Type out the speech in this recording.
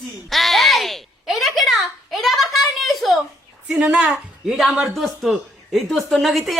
এই, এইটা কেডা? এটা আবার কারে নিয়ে আইছো? চিনো না? এটা আমার দোস্ত। এই দোস্ত নাকি।